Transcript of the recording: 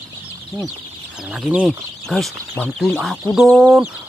Ada lagi nih, guys, bantuin aku dong.